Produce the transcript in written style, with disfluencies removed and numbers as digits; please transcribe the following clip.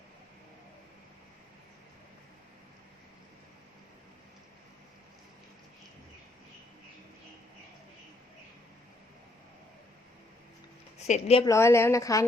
เสร็จเรียบร้อยแล้วนะคะ